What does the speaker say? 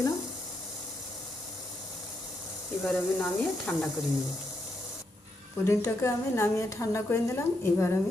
এবার আমি নামিয়ে ঠান্ডা করে নেব। পুডিংটাকে আমি নামিয়ে ঠান্ডা করে নিলাম। এবার আমি